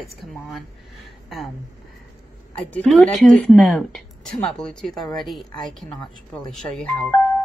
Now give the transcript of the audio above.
Come on. I did connect it Bluetooth mode. To my Bluetooth already. I cannot really show you how.